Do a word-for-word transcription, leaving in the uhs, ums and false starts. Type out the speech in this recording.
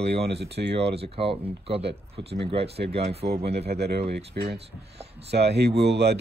Early on as a two-year-old, as a colt, and God, that puts them in great stead going forward when they've had that early experience. So he will uh,